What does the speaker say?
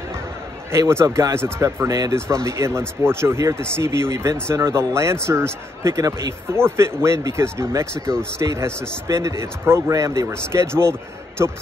Hey, what's up, guys? It's Pep Fernandez from the Inland Sports Show here at the CBU Event Center. The Lancers picking up a forfeit win because New Mexico State has suspended its program. They were scheduled to